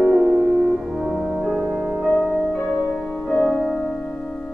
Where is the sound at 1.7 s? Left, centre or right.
Right.